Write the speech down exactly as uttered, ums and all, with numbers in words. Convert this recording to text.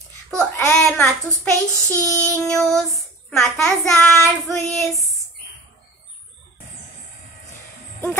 É, mata os peixinhos, mata as árvores. Então,